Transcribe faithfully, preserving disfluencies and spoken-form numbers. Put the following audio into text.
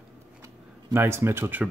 Nice Mitchell Trubisky.